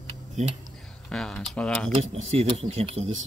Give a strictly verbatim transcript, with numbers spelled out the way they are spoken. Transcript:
See? Yeah, I saw that. Now this, see, this one came, so this